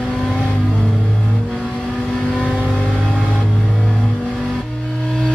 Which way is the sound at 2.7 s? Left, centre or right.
Centre.